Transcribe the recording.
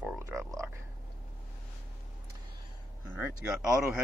Four-wheel drive lock. All right, you got auto.